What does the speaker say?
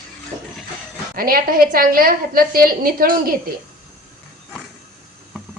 आणि आता हे चांगलं ह्यातलं तेल निथळून घेते.